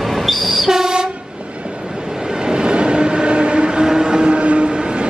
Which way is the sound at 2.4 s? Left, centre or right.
Right.